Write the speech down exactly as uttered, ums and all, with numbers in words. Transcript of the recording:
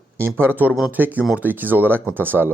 İmparator bunu tek yumurta ikizi olarak mı tasarladı?